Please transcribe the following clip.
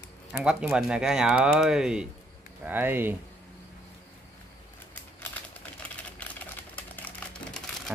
Ăn bắp với mình nè cả nhà ơi. Đây.